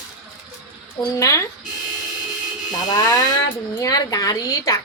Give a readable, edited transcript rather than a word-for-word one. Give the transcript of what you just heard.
কন্যা বাবা, দুনিয়ার গাড়ি।